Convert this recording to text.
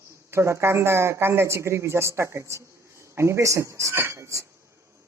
थोडा कांदा, कांद्याची ग्रेव्ही जास्त टाकायची आणि बेसन जास्त टाकायचं.